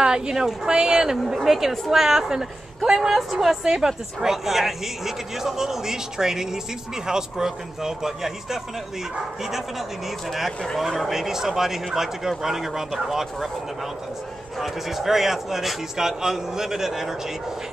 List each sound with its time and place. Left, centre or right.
0.0 s a woman's voice: centre
1.1 s a woman's voice: centre
3.6 s a woman's voice: centre
14.6 s a woman's voice: centre